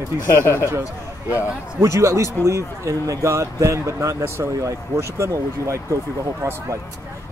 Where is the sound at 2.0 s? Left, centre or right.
Right.